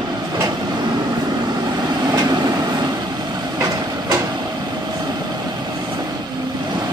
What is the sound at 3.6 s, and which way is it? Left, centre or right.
Train, right.